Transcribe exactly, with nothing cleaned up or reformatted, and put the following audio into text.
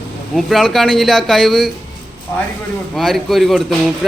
മൂപ്പരാൾക്കാണെങ്കിൽ ആ കഴിവ് വാരിക്കോരി കൊടുത്ത്. മൂപ്പര.